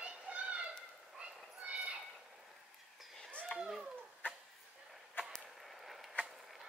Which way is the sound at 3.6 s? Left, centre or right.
Centre.